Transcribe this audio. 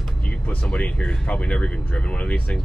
You can put somebody in here who's probably never even driven one of these things.